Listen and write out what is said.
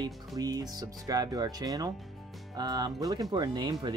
Please subscribe to our channel. We're looking for a name for